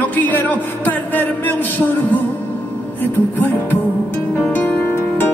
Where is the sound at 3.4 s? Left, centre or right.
Left.